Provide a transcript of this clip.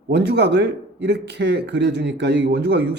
원주각을 이렇게 그려주니까 여기 원주각